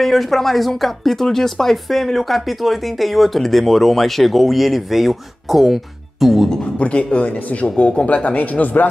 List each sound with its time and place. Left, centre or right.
0.0 s speech: centre
6.5 s speech: left